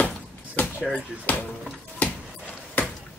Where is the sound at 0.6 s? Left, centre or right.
Left.